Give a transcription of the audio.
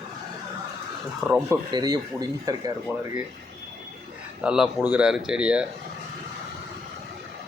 ரொம்ப பெரிய புடிங்கியாக இருக்கார் போல இருக்குது. நல்லா பிடுங்குறாரு செடியை.